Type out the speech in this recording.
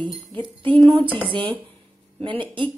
ये तीनों चीज़ें मैंने।